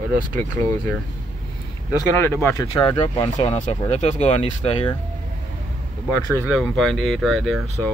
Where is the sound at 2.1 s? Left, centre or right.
Centre.